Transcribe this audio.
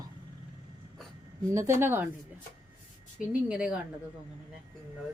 ഇന്നെ തന്നെ കാണില്ല, പിന്നെ ഇങ്ങനെ കാണുന്നത് തോന്നണല്ലേ. നിങ്ങൾ.